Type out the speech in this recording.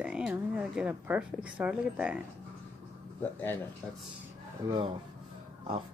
Damn, you gotta get a perfect star. Look at that. I know, that's a little off.